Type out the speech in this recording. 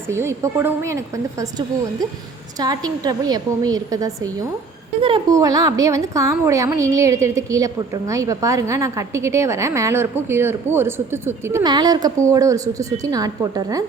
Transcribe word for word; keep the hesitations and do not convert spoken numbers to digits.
செய்யும். இப்போ கூடவுமே எனக்கு வந்து ஃபஸ்ட்டு பூ வந்து ஸ்டார்டிங் ட்ரபிள் எப்போவுமே இருக்க தான் செய்யும். இருக்கிற பூவெல்லாம் அப்படியே வந்து காம்பு உடையாமல் நீங்களே எடுத்து எடுத்து கீழே போட்டுருங்க. இப்போ பாருங்கள், நான் கட்டிக்கிட்டே வரேன். மேலே ஒரு பூ, கீழே ஒரு பூ, ஒரு சுற்று சுற்றிட்டு மேலே இருக்க பூவோட ஒரு சுற்று சுற்றி நாட் போட்டுறேன்.